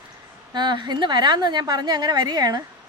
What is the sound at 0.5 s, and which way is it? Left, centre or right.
A woman's voice, right.